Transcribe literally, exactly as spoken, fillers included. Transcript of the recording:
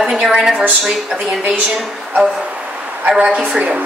Year anniversary of the invasion of Iraqi freedom.